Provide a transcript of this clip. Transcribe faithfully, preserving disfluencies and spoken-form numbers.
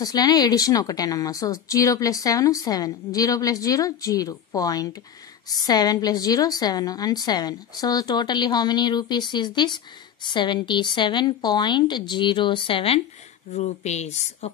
అయినా edition ఒకటేనమ్మా. So zero plus seven seven, zero plus zero zero point seven plus zero seven and seven. So totally how many rupees is this? Seventy seven point zero seven rupees.